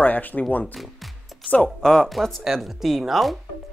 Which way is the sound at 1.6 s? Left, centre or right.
Centre.